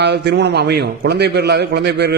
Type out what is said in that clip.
திருமணம் அமையும். குழந்தை பேர் இல்லாத குழந்தை பேர்.